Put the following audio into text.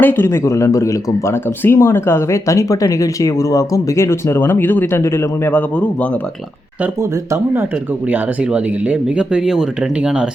அனைத்து உரிமை குரல் நண்பர்களுக்கும் வணக்கம். சீமானுக்காகவே தனிப்பட்ட நிகழ்ச்சியை உருவாக்கும் பிஹைண்ட்வுட்ஸ் நிறுவனம் இது குறித்த அந்த வீடியோவில் முழுமையாக பார்க்க போகிறோம். வாங்க பார்க்கலாம். தற்போது தமிழ்நாட்டில் இருக்கக்கூடிய அரசியல்வாதிகளிலே மிகப்பெரிய ஒரு ட்ரெண்டிங்கான